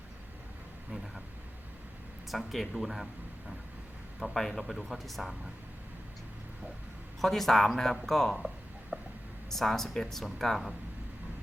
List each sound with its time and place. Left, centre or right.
2.5 s speech: centre
4.2 s speech: centre
7.2 s speech: centre
8.9 s whispering: right
9.5 s speech: centre